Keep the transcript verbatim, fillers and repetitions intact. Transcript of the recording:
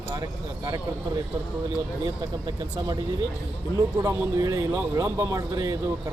ಕಾರ್ಯ ಕಾರ್ಯಕರ್ತರ ನೇತೃತ್ವದಲ್ಲಿ ಇವತ್ತು ದನಿ ಎತ್ತಕ್ಕಂಥ ಕೆಲಸ ಮಾಡಿದ್ದೀವಿ. ಇನ್ನೂ ಕೂಡ ಒಂದು ವೇಳೆ ಇಲ್ಲ ವಿಳಂಬ ಮಾಡಿದ್ರೆ ಇದು.